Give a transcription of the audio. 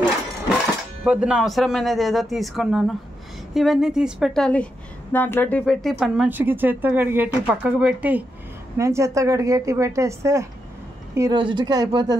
పొద్దున అవసరమైనది ఏదో తీసుకున్నాను. ఇవన్నీ తీసి పెట్టాలి. దాంట్లో పెట్టి పని మనిషికి చెత్త కడిగేటి పక్కకు పెట్టి నేను చెత్త కడిగేటి పెట్టేస్తే ఈ రోజుటికి అయిపోతుంది.